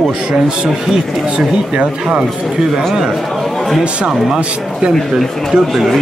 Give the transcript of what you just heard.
År sedan så hittade jag ett halvt kuvert med samma stämpel W.